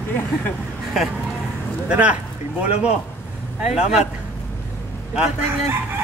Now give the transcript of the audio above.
Ito na, yung bola mo. Salamat. Ha?